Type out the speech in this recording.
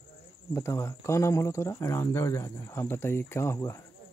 बतावा, का नाम होलो तोरा? रामदेव यादव। हाँ, बताइए क्या हुआ है?